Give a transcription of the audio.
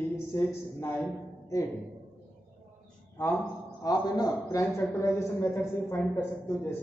6 9 8। आप है ना prime factorisation method से फाइंड कर सकते हो, जैसे।